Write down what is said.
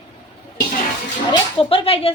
अरे कोपर पाहिजे.